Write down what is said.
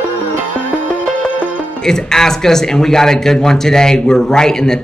It's Ask Us, and we got a good one today. We're right in the